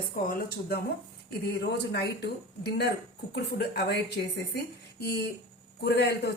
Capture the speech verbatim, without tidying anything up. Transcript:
చేసుకోవాలో చూద్దాము. ఇది రోజు night dinner cooked food avoid చేసేసి ఈ కూరగాయలతో.